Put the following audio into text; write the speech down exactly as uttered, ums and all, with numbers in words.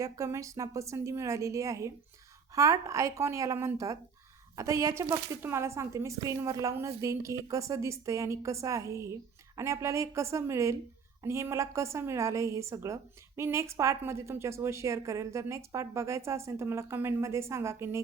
कमेंट्सना पसंती मिळालेली आहे. हार्ट आयकॉन याला म्हणतात. आता याच्या बाबतीत तुम्हाला सांगते, मी स्क्रीनवर लावूनच देईन की हे कसं दिसतंय आणि कसं आहे हे, आणि आपल्याला हे कसं मिळेल आणि हे मला कसं मिळालं आहे, हे सगळं मी नेक्स्ट पार्टमध्ये तुमच्यासोबत शेअर करेल. जर नेक्स्ट पार्ट बघायचा असेल तर मला कमेंटमध्ये सांगा की नेक्स्ट.